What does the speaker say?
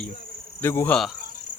ഇത് ഗുഹ.